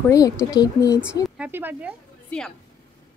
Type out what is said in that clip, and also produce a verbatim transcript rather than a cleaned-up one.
করেই একটা কেক নিয়েছি। Happy birthday Siam.